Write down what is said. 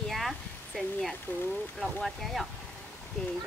Thiab txawm nyiam kuv los ua thiab yom. Ces